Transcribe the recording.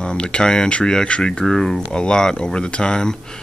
The cayenne tree actually grew a lot over the time.